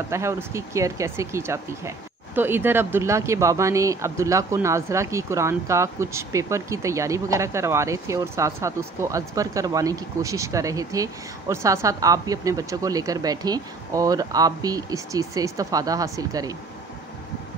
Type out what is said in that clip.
है और उसकी केयर कैसे की जाती है। तो इधर अब्दुल्ला के बाबा ने अब्दुल्ला को नाजरा की कुरान का कुछ पेपर की तैयारी वगैरह करवा रहे थे और साथ साथ उसको अज़बर करवाने की कोशिश कर रहे थे और साथ साथ आप भी अपने बच्चों को लेकर बैठें और आप भी इस चीज़ से इस्तिफ़ादा हासिल करें।